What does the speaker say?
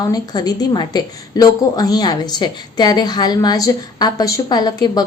ખરીદી માટે લોકો અહીં આવે છે. ત્યારે હાલમાં જ આ પશુપાલકે.